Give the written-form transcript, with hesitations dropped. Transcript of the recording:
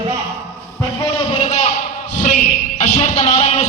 13వ పేరుగా శ్రీ అశ్వత్థ నారాయణ.